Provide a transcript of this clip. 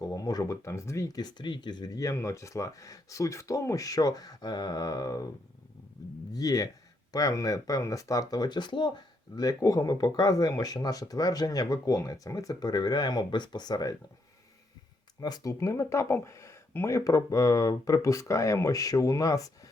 Може бути там з двійки, з трійки, з від'ємного числа. Суть в тому, що є певне стартове число, для якого ми показуємо, що наше твердження виконується. Ми це перевіряємо безпосередньо. Наступним етапом ми припускаємо, що у нас